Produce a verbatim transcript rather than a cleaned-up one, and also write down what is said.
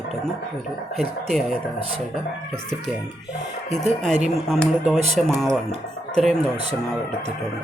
പറ്റുന്ന ഒരു ഹെൽത്തിയായ ദോശയുടെ റെസിപ്പിയാണ് ഇത്. അരി നമ്മൾ ദോശ മാവാണ്, ഇത്രയും ദോശ മാവ് എടുത്തിട്ടുണ്ട്.